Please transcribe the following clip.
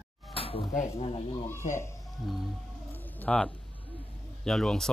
ตัวแรกนั่นแหละยาหลวงแซ่ ธาตุยาหลวง